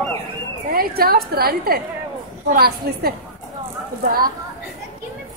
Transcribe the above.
Ej, čao, šta radite? Porasli ste. Da.